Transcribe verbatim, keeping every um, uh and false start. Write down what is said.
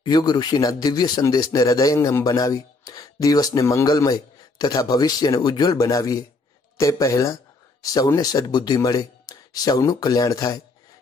યુગ ઋષિના દિવ્ય સંદેશને હૃદયંગમ બનાવી દિવસને મંગલમય તથા ભવિષ્યને ઉજ્જવલ બનાવીએ. તે પહેલાં સૌને સદબુદ્ધિ મળે, સૌનું કલ્યાણ થાય.